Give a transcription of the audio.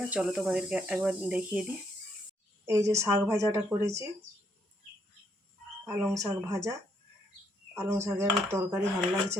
চলো তোমাদেরকে একবার দেখিয়ে দিই। এই যে শাক ভাজাটা করেছি, পালং শাক ভাজা। পালং শাকের তরকারি ভালো লাগছে।